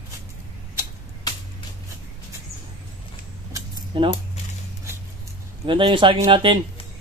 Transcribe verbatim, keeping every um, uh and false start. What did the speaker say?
You know? Ganda yung saging natin.